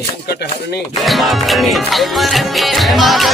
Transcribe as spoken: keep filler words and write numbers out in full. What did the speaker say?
संकट हरणी। जय मां करणी।